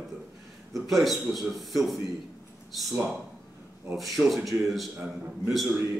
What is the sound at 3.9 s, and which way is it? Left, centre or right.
Speech, centre.